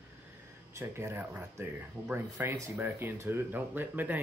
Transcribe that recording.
Check that out right there. We'll bring Fancy back into it. Don't let me down.